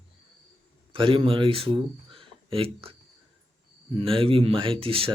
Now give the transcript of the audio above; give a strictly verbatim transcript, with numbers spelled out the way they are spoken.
ફરી મળીશું એક નવી માહિતી સાથે.